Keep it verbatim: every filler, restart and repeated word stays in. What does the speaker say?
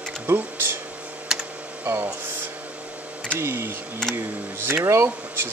Boot off D U zero, which is